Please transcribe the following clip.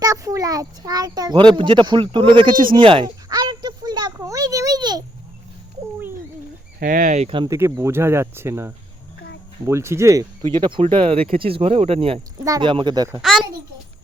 একটা ফুল আছে, আরেকটা ঘরে যেটা ফুল তুলে রেখেছিস নিয়ে আয়। আর একটা ফুল দেখো, ওই যে ওই যে ওই যে। হ্যাঁ, এখান থেকে বোঝা যাচ্ছে না। বলছি যে তুই যেটা ফুলটা রেখেছিস ঘরে ওটা নিয়ে আয়, দিয়ে আমাকে দেখা। আর এদিকে।